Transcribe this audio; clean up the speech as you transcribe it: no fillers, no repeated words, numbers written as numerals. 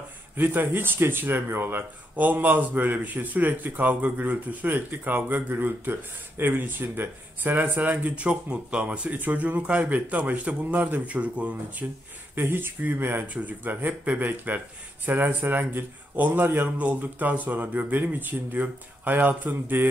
Rita hiç geçinemiyorlar. Olmaz böyle bir şey. Sürekli kavga gürültü, sürekli kavga gürültü evin içinde. Seren Serengil çok mutlu ama çocuğunu kaybetti ama işte bunlar da bir çocuk onun için. Ve hiç büyümeyen çocuklar, hep bebekler. Seren Serengil, onlar yanımda olduktan sonra diyor, benim için diyor hayatın değeri.